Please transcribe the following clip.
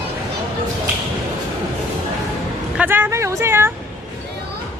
가자, 빨리 오세요.